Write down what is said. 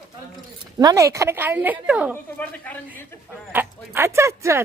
না না, এখানে কারেন্ট নেই তো। আচ্ছা আচ্ছা।